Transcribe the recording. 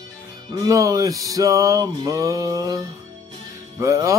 Lonely summer, but